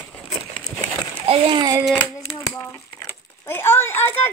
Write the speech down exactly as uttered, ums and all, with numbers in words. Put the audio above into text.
And then uh, there's no ball. Wait, oh, I got.